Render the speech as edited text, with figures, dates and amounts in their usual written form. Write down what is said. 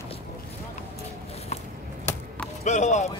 Better.